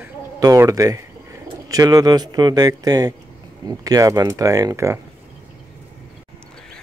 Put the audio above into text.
तोड़ दे। चलो दोस्तों देखते हैं क्या बनता है इनका।